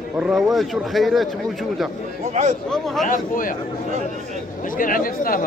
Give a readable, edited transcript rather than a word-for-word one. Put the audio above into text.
الرواج والخيرات موجودة. نعم خويا، اش كان عندي مصطفى؟